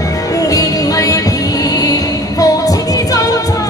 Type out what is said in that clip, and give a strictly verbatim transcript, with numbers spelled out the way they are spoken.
Nghìn mây thì hồ chí trong.